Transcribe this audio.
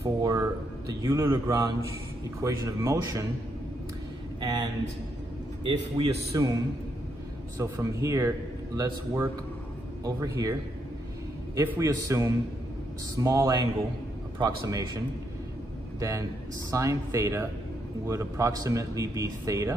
For the Euler-Lagrange equation of motion, and if we assume, so from here, let's work over here. If we assume small angle approximation, then sine theta would approximately be theta.